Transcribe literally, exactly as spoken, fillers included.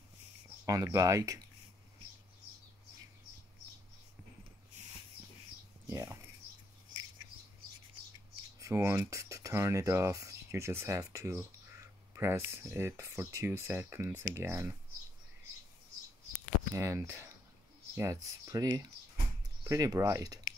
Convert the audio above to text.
On the bike. Yeah. If you want to turn it off, you just have to press it for two seconds again. And yeah, it's pretty, pretty bright.